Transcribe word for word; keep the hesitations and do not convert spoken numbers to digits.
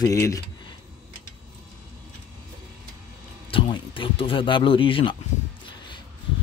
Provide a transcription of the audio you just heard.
Ele. Então aí, interruptor V W original.